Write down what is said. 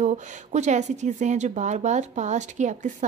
हो। कुछ ऐसी चीज़ें हैं जो बार बार पास्ट की आपके।